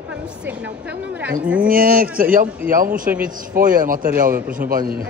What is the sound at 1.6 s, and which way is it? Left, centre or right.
A man's voice, right.